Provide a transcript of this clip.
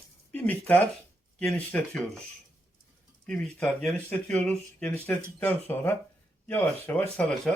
Bir miktar genişletiyoruz. Bir miktar genişletiyoruz. Genişlettikten sonra yavaş yavaş saracağız.